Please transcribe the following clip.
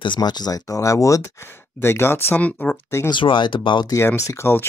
as much as I thought I would. They got some things right about the mCulture.